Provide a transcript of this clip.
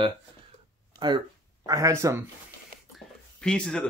I had some pieces of the